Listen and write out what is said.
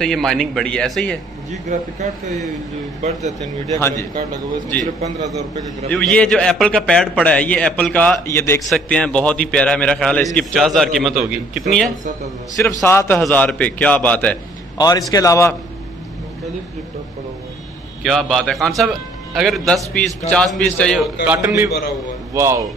ये माइनिंग बड़ी है, ऐसे ही है जी। ग्राफिक कार्ड का ये बढ़ जाते हैं, Nvidia graphic card लगा हुआ है, सिर्फ 15,000 रुपए का। ये जो एप्पल का पैड पड़ा है, ये एप्पल का, ये देख सकते हैं, बहुत ही प्यारा है। मेरा ख्याल है इसकी 50,000 कीमत होगी। कितनी है? सिर्फ 7,000 रुपये, क्या बात है। और इसके अलावा क्या बात है खान साहब, अगर 10 पीस 50 पीस चाहिए, कार्टन भी, वाह।